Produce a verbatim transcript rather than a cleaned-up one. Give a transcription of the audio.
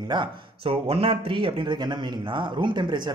So one not three அப்படின்றதுக்கு என்ன மீனிங்னா, room temperature.